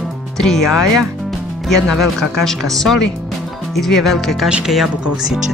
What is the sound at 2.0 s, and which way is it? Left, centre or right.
Speech, centre.